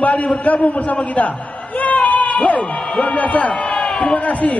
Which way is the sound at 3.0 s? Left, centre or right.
Left.